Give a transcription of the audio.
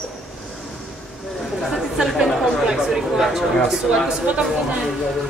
V podstate celý ten komplex urýchlovačov. Sú, ako sú potom iné.